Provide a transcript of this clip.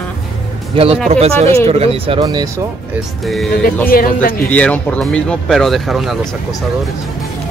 Y a los profesores que organizaron eso, los despidieron por lo mismo, pero dejaron a los acosadores.